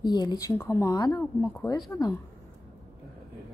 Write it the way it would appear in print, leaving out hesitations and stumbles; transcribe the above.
E ele te incomoda alguma coisa ou não?